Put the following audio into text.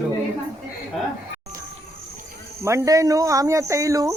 मंडळींनो, आम्ही आता येलो.